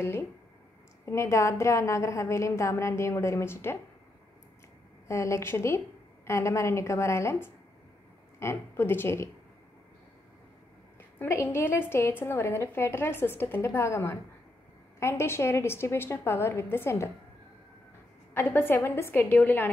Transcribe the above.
ഡൽഹി. പിന്നെ ദാദ്ര, നാഗർ ഹവേലിയും ദാമൻ ആൻഡ് ദിയും കൂടെ ഒരുമിച്ചിട്ട് Lakshadweep, Andaman and Nicobar Islands and Puducherry. നമ്മുടെ ഇന്ത്യയിലെ സ്റ്റേറ്റ്സ് എന്ന് പറയുന്നത് ഫെഡറൽ സിസ്റ്റത്തിന്റെ ഭാഗമാണ്. And they share a distribution of power with the centre. അതിപ്പോൾ സെവൻത് സ്കെഡ്യൂളിലാണ്.